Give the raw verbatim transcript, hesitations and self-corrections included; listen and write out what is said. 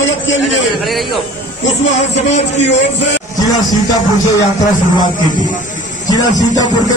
के लिए कुशवाहा समाज की ओर से जिला सीतापुर से यात्रा शुरुआत की थी। जिला सीतापुर के।